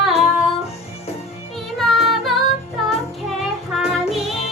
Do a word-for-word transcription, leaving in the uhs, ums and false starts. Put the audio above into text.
이 맘 어떻게 하니?